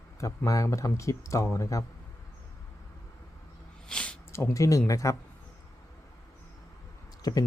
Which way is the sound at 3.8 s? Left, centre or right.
Centre.